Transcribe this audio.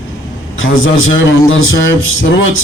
खासदार साहेब, आमदार साहेब, सर्वच.